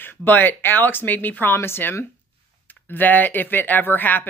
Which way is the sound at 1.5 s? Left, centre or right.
Left.